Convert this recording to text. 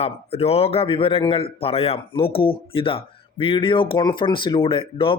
രോഗവിവരങ്ങൾ പറയാം. നോക്കൂ, ഇതാ വീഡിയോ കോൺഫറൻസിലൂടെ ഡോ.